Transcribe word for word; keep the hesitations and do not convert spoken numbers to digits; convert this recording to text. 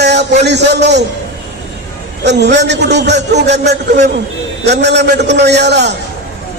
Police వాళ్ళు. మరి నువ్వెందుకు two plus two gun పెట్టుకు మేము గన్మెన్లను పెట్టుకున్నావు ఇవాళ?